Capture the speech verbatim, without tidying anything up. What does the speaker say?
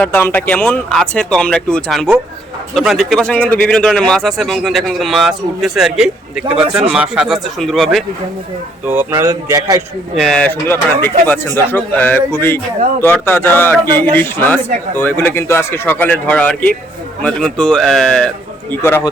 দামটা কেমন আছে তো আমরা একটু জানবো। তো আপনারা দেখতে পাচ্ছেন কিন্তু বিভিন্ন ধরনের মাছ আছে এবং কিন্তু এখন কিন্তু মাছ উঠতেছে আর কি, দেখতে পাচ্ছেন মাছ সাজাচ্ছে সুন্দরভাবে। তো আপনারা যদি দেখাই আহ, সুন্দর আপনারা দেখতে পাচ্ছেন দর্শক, আহ, খুবই তরতাজা আর কি ইলিশ মাছ। তো এগুলো কিন্তু আজকে সকালে ধরা আর কি, মাছ কিন্তু আহ, ই করা হচ্ছে।